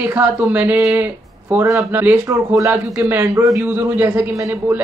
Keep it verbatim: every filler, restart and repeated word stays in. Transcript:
देखा तो मैंने फ़ौरन अपना प्ले स्टोर खोला, क्योंकि मैं एंड्रॉयड यूज़र हूँ जैसा कि मैंने बोला।